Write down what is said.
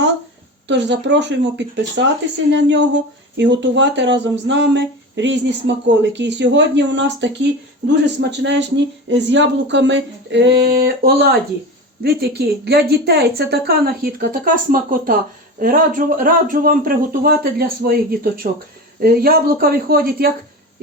Тож запрошуємо підписатися на нього і готувати разом з нами різні смаколики. І сьогодні у нас такі дуже смачнезні з яблуками оладі. Дивіться, які для дітей це така нахідка, така смакота. Раджу вам приготувати для своїх діточок. Яблука виходять як.